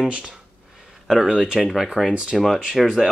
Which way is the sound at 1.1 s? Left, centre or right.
Centre.